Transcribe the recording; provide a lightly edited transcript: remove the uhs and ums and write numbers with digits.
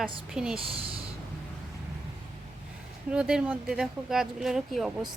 Finish. রোদের মধ্যে দেখো গাছগুলোরও কি অবস্থা।